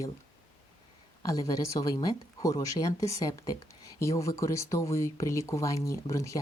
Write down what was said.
Але вересовий мед – хороший антисептик. Його використовують при лікуванні бронхіальної.